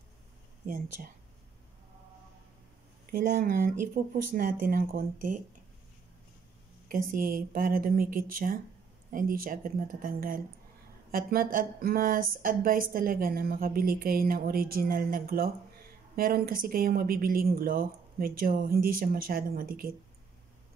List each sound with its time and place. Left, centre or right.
3.1 s speech: right
7.1 s speech: right